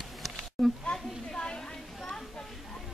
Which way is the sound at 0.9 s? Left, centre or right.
Centre.